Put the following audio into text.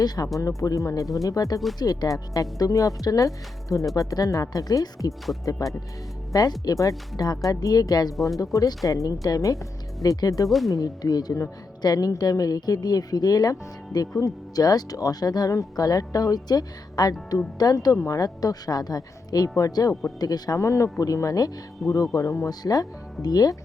সামান্য পরিমাণে ধনেপাতা কুচি, এটা একদমই অপশনাল, ধনেপাতাটা না থাকলে স্কিপ করতে পারেন। ব্যাস, এবার ঢাকা দিয়ে গ্যাস বন্ধ করে স্ট্যান্ডিং টাইমে রেখে দেবো মিনিট 2-এর জন্য। স্ট্যান্ডিং টাইমে রেখে দিয়ে ফিরে এলাম। দেখুন জাস্ট অসাধারণ কালারটা হয়েছে আর দুর্দান্ত মারাত্মক স্বাদ হয়। এই পর্যায়ে ওপর থেকে সামান্য পরিমাণে গুঁড়ো গরম মশলা দিয়ে।